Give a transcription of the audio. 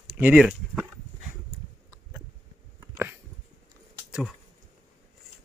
Ngidir. Tuh.